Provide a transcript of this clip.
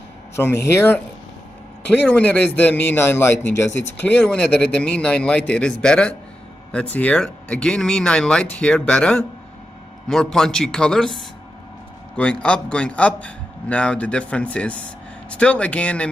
From here, clear winner is the Mi 9 Lite, Ninjas. It's clear winner that the Mi 9 Lite, it is better. Let's see here. Again, Mi 9 Lite here, better. More punchy colors. Going up, going up. Now the difference is still again.